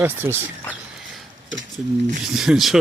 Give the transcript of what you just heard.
Це нічого.